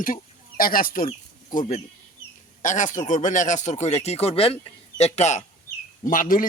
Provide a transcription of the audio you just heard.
কিন্তু এক আস্তর করবেন, এক আস্তর করবেন, এক আস্তর করে কি করবেন, একটা মাদুলি।